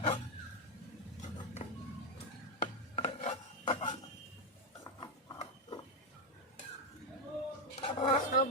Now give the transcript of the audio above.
সব।